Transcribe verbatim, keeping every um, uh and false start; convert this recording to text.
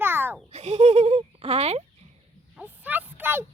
দাও। আর সাবস্ক্রাইব।